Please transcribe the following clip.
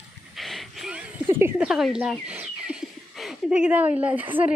কিতা কইলা? ইটা কিতা কইলা? সরি।